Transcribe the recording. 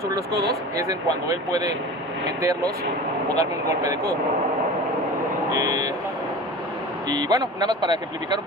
Sobre los codos es en cuando él puede meterlos o darme un golpe de codo. Y bueno, nada más para ejemplificar un